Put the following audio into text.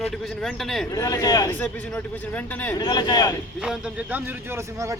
Notification వెంటనే విడుదల చేయాలి. ఎస్ఐపిసి నోటిఫికేషన్ వెంటనే విడుదల చేయాలి. విజయవంతం చేద్దాం నిరుద్యోగుల సింహగర్జన.